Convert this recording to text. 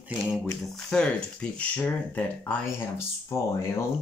Thing with the third picture that I have spoiled.